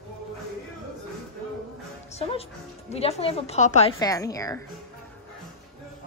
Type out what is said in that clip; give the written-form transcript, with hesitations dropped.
So much. We definitely have a Popeye fan here.